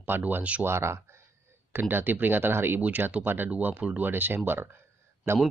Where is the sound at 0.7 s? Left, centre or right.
Right.